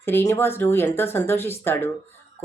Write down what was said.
శ్రీనివాసుడు ఎంతో సంతోషిస్తాడు.